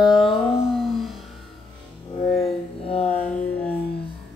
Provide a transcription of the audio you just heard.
We're gonna.